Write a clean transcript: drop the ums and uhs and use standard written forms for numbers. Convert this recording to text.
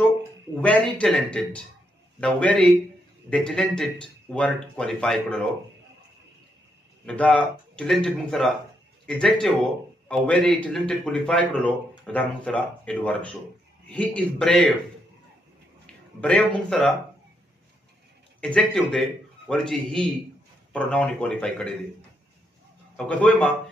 Very talented، دا very د talented word qualify کړلو، نو دا talented موږ سره adjective او very talented qualify کړلو، نو دا موږ سره adverb شو. He is brave. Brave موږ سره adjective دی، ولې چې he pronoun qualify کړی دی. او که زه وایم.